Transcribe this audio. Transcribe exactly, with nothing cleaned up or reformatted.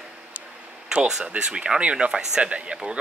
Tulsa this week. I don't even know if I said that yet, but we're